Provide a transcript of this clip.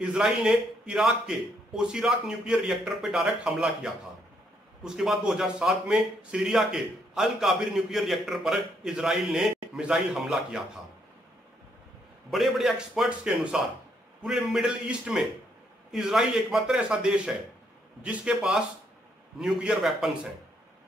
Israel ने Iraq के Osirak nuclear reactor पर डायरेक्ट हमला किया था। उसके बाद 2007 में सीरिया के अल काबिर न्यूक्लियर रिएक्टर पर इजराइल ने मिसाइल हमला किया था। बड़े बड़े एक्सपर्ट्स के अनुसार पूरे मिडिल ईस्ट में इजराइल एकमात्र ऐसा देश है जिसके पास न्यूक्लियर वेपन्स हैं।